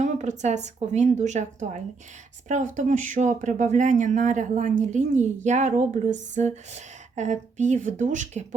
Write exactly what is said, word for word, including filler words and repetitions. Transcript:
Цьому процесику він дуже актуальний. Справа в тому, що прибавляння на регланні лінії я роблю з півдужки.